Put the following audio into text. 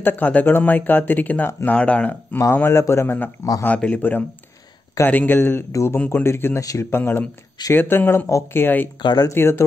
കഥകളുമായി കാത്തിരിക്കുന്ന നാടാണ് മാമല്ലപുരം എന്ന മഹാബലിപുരം. കരിങ്കല്ലിൽ രൂപം കൊണ്ടിരിക്കുന്ന ശില്പങ്ങളും ക്ഷേത്രങ്ങളും ഒക്കെയായി കടൽ തീരത്തോട്.